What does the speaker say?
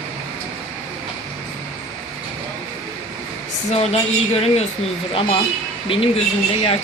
Siz oradan iyi göremiyorsunuzdur ama benim gözümde gerçekten.